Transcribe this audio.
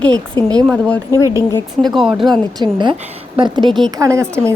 കേക്ക്സിന്റെയും അതുപോലെ തന്നെ വെഡ്ഡിങ് കേക്ക്സിന്റെ ഒക്കെ ഓർഡർ വന്നിട്ടുണ്ട്. ബർത്ത്ഡേ കേക്കാണ് കസ്റ്റമൈസ്.